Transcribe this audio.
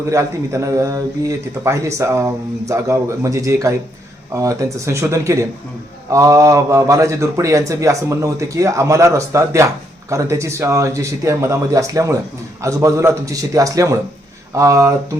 वगैरे आलती, मी त्यांना बी तिथं पाहिले जागा म्हणजे जे काही त्यांचं संशोधन केले. बालाजी दुरपडे यांचं बी असं म्हणणं होतं की आम्हाला रस्ता द्या, कारण त्याची जी शेती आहे मधामध्ये असल्यामुळं, आजूबाजूला तुमची शेती असल्यामुळं.